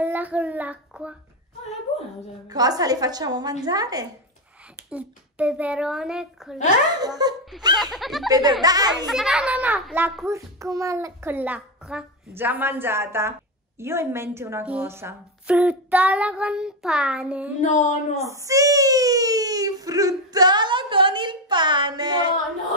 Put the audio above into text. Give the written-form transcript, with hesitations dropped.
Con l'acqua. Ah, è buona. Cosa le facciamo mangiare? Il peperone con l'acqua. Il peperone, dai! Sì, no, no, no, la curcuma con l'acqua. Già mangiata. Io ho in mente una cosa. Fruttola con pane. No, no. Sì, fruttola con il pane. No, no.